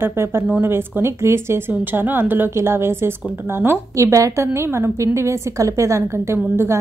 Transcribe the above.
Paper నూనె వేసుకొని grace చేసి ఉంచాను. అందులోకి ఇలా వేసేసుకుంటున్నాను. ఈ బ్యాటర్ని మనం పిండి వేసి కలిపేదానికంటే ముందుగా.